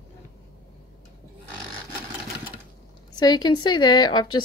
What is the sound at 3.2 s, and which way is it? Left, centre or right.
A woman's voice, centre.